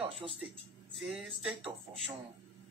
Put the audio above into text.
Ọ̀ṣun State sí State of Ọ̀ṣun.